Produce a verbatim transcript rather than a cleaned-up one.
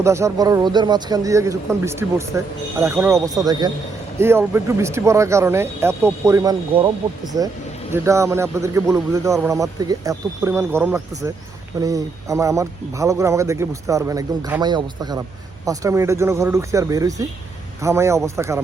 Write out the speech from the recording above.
রোদ আসার পরে রোদের মাঝখান দিয়ে কিছুক্ষণ বৃষ্টি পড়ছে, আর এখনের অবস্থা দেখেন, এই অল্প একটু বৃষ্টি পড়ার কারণে এত পরিমাণ গরম পড়তেছে, যেটা মানে আপনাদেরকে বলে বুঝাতে পারবো না। আমার থেকে এত পরিমাণ গরম লাগতেছে, মানে আমার আমার ভালো করে আমাকে দেখলে বুঝতে পারবেন, একদম ঘামাই অবস্থা খারাপ। পাঁচটা মিনিটের জন্য ঘরে ঢুকছি আর বের হয়েছি, ঘামাই অবস্থা খারাপ।